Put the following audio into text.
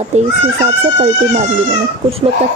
इस हिसाब से पलटी मार ली मैंने। कुछ लोग।